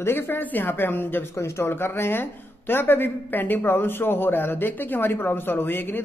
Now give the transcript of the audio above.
तो देखिए फ्रेंड्स, यहाँ पे हम जब इसको इंस्टॉल कर रहे हैं तो यहाँ पे अभी pending problem show हो रहा है। तो देखते हैं कि हमारी प्रॉब्लम सॉल्व हुई है कि नहीं।